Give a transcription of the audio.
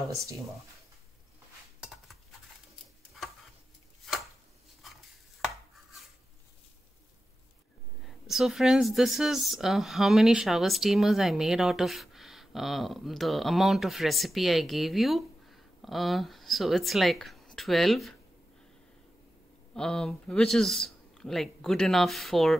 Steamer. So friends, this is how many shower steamers I made out of the amount of recipe I gave you. So it's like 12, which is like good enough for